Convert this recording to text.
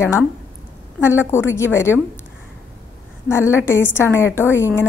നല്ല കുറുകി വരും. നല്ല ടേസ്റ്റാണ് കേട്ടോ ഇങ്ങനെ.